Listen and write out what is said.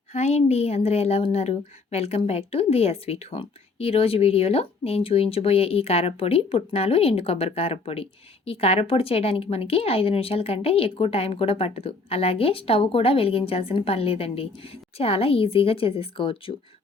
Hi అండి, అందరూ ఎలా ఉన్నారు? Welcome back to the sweet home. ఈరోజు వీడియోలో నేను చూపించబోయే ఈ కారపొడి పుట్నాలు ఎండు కొబ్బరి కారపొడి. ఈ కారపొడి చేయడానికి మనకి 5 నిమిషాల కంటే ఎక్కువ టైం కూడా పట్టదు. అలాగే స్టవ్ కూడా వెలిగించాల్సిన పని లేదండి. చాలా ఈజీగా చేసేసుకోవచ్చు.